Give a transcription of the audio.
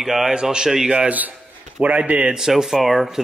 You guys, I'll show you guys what I did so far to